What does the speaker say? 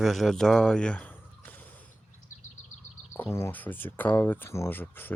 Виглядає. Кому що цікавить, може щось.